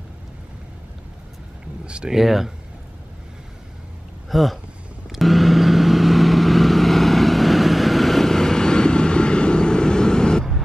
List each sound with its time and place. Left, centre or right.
1.9 s speech: right
2.1 s speech: centre
4.3 s speech: centre
5.1 s vehicle: centre